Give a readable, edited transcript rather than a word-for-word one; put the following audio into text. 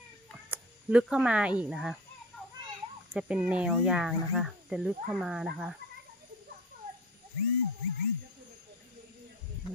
ลึกเข้ามาอีกนะคะ จะเป็นแนวยางนะคะ จะลึกเข้ามานะคะ